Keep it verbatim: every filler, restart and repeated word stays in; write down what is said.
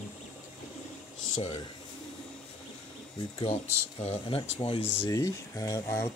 So we've got uh, an X Y Z. Uh, I